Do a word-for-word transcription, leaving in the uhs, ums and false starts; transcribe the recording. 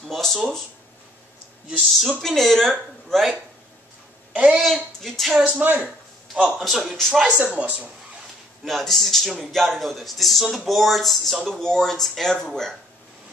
Muscles, your supinator, right? And your teres minor. Oh, I'm sorry, your tricep muscle. Now, this is extremely, you gotta know this. This is on the boards, it's on the wards, everywhere.